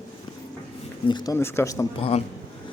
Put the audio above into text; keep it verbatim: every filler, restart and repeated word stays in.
Ніхто не скаже, там погано.